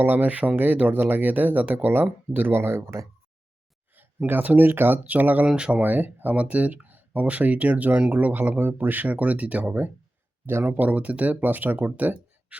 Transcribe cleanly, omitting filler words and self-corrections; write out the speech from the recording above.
কলামের সঙ্গেই দরজা লাগিয়ে দেয়, যাতে কলাম দুর্বল হয়ে পড়ে। গাঁথুনির কাজ চলাকালীন সময়ে আমাদের অবশ্যই ইটের জয়েন্টগুলো ভালোভাবে পরিষ্কার করে দিতে হবে, যেন পরবর্তীতে প্লাস্টার করতে।